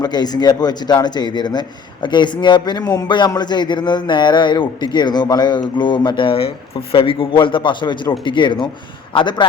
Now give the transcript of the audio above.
Casing gap വെച്ചിട്ടാണ് ചെയ്തിരുന്നത്. ആ കേസിംഗ് ഗ്യാപ്പിന് മുമ്പ് നമ്മൾ ചെയ്തിരുന്നത് നേരെ അതിൽ ഒട്ടിക്കുകയായിരുന്നു. പല ഗ്ലൂ മറ്റേ ഫെവിക്വിക്ക് പോലത്തെ പശ വെച്ചിട്ട് ഒട്ടിക്കുകയായിരുന്നു. അത്.